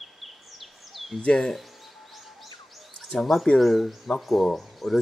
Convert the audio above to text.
이제 장맛비를 맞고.